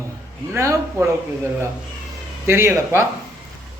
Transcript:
என்ன பொழப்பு இதெல்லாம் தெரியலப்பா.